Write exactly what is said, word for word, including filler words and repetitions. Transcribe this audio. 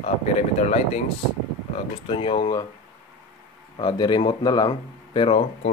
Uh, perimeter lightings. Uh, gusto nyong uh, de-remote na lang, pero kung